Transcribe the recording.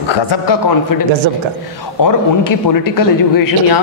गजब का कॉन्फिडेंस, गजब का। और उनकी पॉलिटिकल एजुकेशन यहाँ।